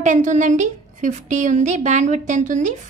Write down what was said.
ఎంత ఉందండి? 50 ఉంది. బ్యాండ్ విడ్త్ ఎంత ఉంది?